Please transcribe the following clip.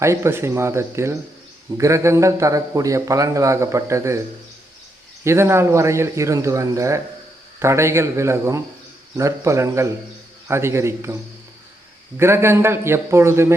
ஐப்பசி மாதத்தில் கிரகங்கள் தரக்கூடிய பலன்களாகப்பட்டது. இதனால் வரையில் இருந்து வந்த தடைகள் விலகும், நற்பலன்கள் அதிகரிக்கும். கிரகங்கள் எப்பொழுதுமே.